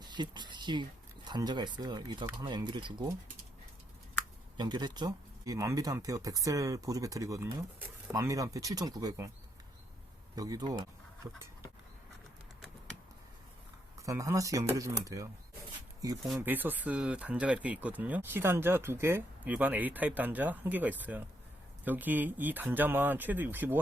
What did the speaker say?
C 단자가 있어요. 여기다가 하나 연결해주고 연결했죠? 이 1000mAh 100셀 보조 배터리거든요. 1000mAh 7,900원. 여기도 이렇게. 그 다음에 하나씩 연결해주면 돼요. 이게 보면 베이서스 단자가 이렇게 있거든요. C 단자 2개, 일반 A 타입 단자 1개가 있어요. 여기 이 단자만 최대 65.